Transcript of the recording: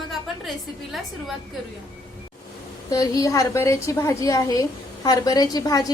मग आपण रेसिपीला सुरुवात करूया. तर ही हरभऱ्याची भाजी आहे. हरभऱ्याची भाजी.